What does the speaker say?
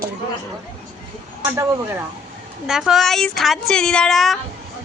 দেখো গাইস, খাচ্ছে দিদারা।